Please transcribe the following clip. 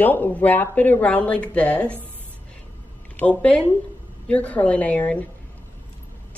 Don't wrap it around like this. Open your curling iron.